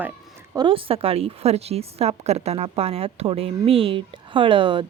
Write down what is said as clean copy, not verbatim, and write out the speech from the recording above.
रोज सकाळी फरशी साफ करताना पाण्यात थोडे मीठ, हळद.